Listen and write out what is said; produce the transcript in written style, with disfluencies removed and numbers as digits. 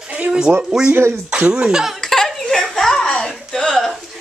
What were you guys doing? I was cracking her back. Duh.